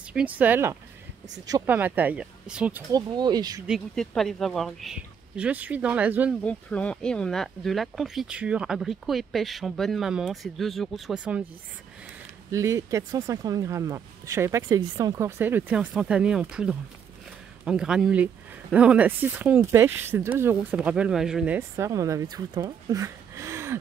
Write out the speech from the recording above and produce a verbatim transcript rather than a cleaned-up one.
Une seule, c'est toujours pas ma taille. Ils sont trop beaux et je suis dégoûtée de ne pas les avoir eus. Je suis dans la zone bon plan et on a de la confiture abricot et pêche en bonne maman, c'est deux euros soixante-dix les quatre cent cinquante grammes. Je savais pas que ça existait encore, vous savez, le thé instantané en poudre, en granulé. Là, on a citron ou pêche, c'est deux euros. Ça me rappelle ma jeunesse, ça, on en avait tout le temps.